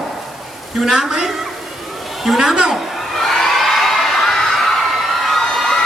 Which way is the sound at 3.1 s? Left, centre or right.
Centre.